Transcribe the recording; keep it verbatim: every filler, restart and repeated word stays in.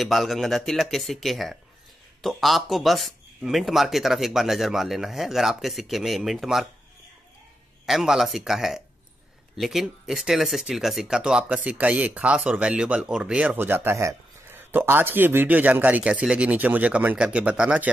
बाल गंगाधर तिलक के सिक्के हैं। तो आपको बस मिंट मार्क की तरफ एक बार नजर मार लेना है। अगर आपके सिक्के में mint mark M वाला सिक्का है लेकिन स्टेनलेस स्टील का सिक्का, तो आपका सिक्का ये खास और वैल्यूएबल और रेयर हो जाता है। तो आज की ये वीडियो जानकारी कैसी लगी नीचे मुझे कमेंट करके बताना।